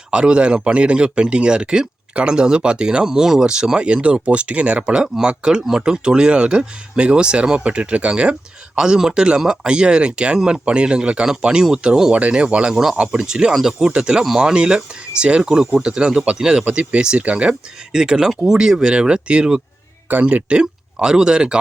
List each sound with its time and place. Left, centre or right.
0.1 s speech: right